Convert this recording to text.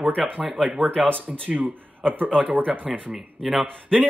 Workout plan, like workouts into a workout plan for me, you know? Then you're